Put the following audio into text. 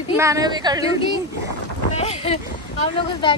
मैंने भी कर ली क्योंकि हम लोग उस बैग।